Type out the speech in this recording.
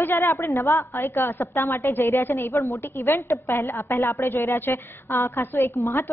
જ્યારે આપણે નવા એક સપ્તાહ માટે જઈ રહ્યા છે ને એ પણ મોટી ઇવેન્ટ પહેલા આપણે જોઈ રહ્યા છે, ખાસું એક મહત્વ.